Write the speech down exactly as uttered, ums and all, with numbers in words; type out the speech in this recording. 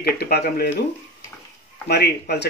గట్టి పాకం లేదు, మరి పల్చ.